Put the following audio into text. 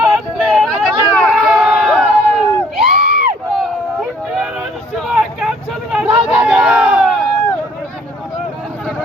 పుట్టినరోజు శుభాకాంక్షలు.